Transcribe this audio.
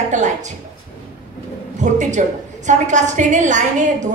একটা লাইন ছিল ভর্তির জন্য। আমি ক্লাস 10-এর লাইনে।